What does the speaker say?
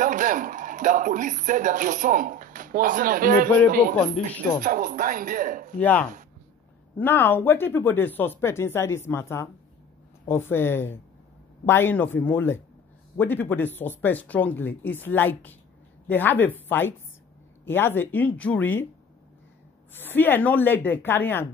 Tell them that police said that your son was in a in a terrible condition. This child was dying there. Yeah. Now, wetin people dey suspect inside this matter of buying of Imole, wetin people dey suspect strongly is like they have a fight, he has an injury, fear not let them carry am.